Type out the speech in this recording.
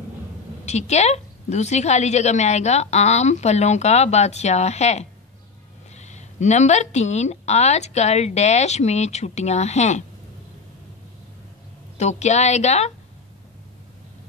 ठीक है, दूसरी खाली जगह में आएगा आम फलों का बादशाह है। नंबर 3, आजकल डैश में छुट्टियां हैं, तो क्या आएगा?